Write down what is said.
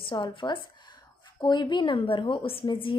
Solve first, कोई भी number हो उसमें।